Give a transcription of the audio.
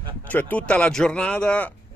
Cioè tutta la giornata.